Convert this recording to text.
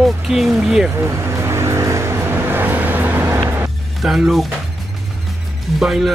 Fucking viejo. Están los vainas.